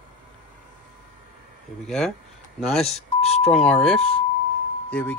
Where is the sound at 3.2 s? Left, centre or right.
Centre.